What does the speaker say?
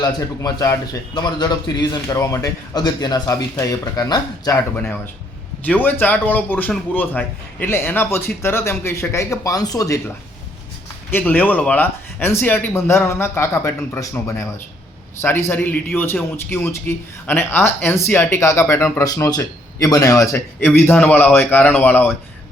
છે, ટૂંકમાં ચાર્ટ છે, તમારે ઝડપથી રિવિઝન કરવા માટે અગત્યના સાબિત થાય એ પ્રકારના ચાર્ટ બનાવ્યા છે. જેવો એ ચાર્ટવાળો પોર્શન પૂરો થાય એટલે એના પછી તરત એમ કહી શકાય કે 500 જેટલા એક લેવલવાળા એનસીઈઆરટી બંધારણના કાકા પેટર્ન પ્રશ્નો બનાવ્યા છે. સારી સારી લીટીઓ છે, ઊંચકી ઊંચકી, અને આ એનસીઈઆરટી કાકા પેટર્ન પ્રશ્નો છે એ બનાવ્યા છે. એ વિધાનવાળા હોય, કારણવાળા હોય.